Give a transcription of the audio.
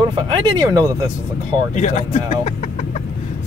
I didn't even know that this was a card until now.